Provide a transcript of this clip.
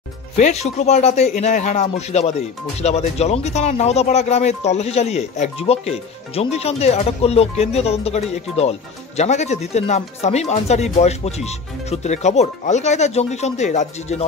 ফের শুক্রবার রাতে এনআইএ হানা মুর্শিদাবাদের জলঙ্গি থানার নাওদাপাড়া গ্রামে তল্লাশি চালিয়ে এক যুবককে জঙ্গি সন্দেহে আটক করল কেন্দ্রীয় তদন্তকারী একটি দল। জানা গেছে ধৃতের নাম সামিম আনসারি, বয়স 25। সূত্রের খবর, আল কায়দার জঙ্গি সন্দেহে রাজ্যে যে